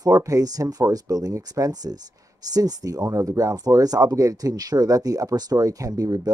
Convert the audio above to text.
Floor pays him for his building expenses. Since the owner of the ground floor is obligated to ensure that the upper story can be rebuilt.